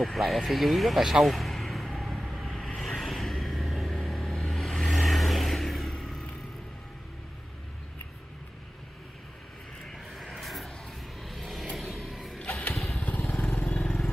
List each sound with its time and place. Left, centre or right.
0.0 s a sound: centre
2.5 s music: centre
4.9 s vehicle: centre
10.1 s a sound: centre
11.2 s vehicle: centre
11.7 s music: centre
12.7 s motorcycle: centre
13.3 s vehicle: centre